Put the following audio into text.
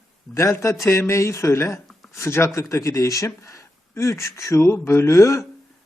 Delta TM'yi söyle. Sıcaklıktaki değişim. 3Q bölü.